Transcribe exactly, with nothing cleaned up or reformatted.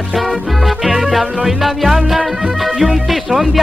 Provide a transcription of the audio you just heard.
El diablo y la diabla y un tizón de